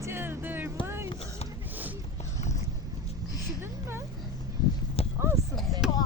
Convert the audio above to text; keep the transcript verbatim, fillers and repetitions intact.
Çıldırmış. Üşüdün mü? Olsun be.